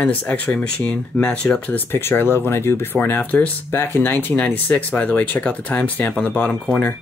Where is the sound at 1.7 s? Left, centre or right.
Left.